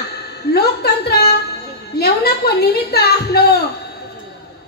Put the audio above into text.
लोकतन्त्र ल्याउनको निमित्त आफ्नो।